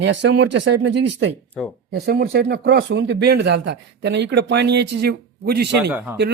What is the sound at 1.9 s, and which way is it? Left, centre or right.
Speech, right.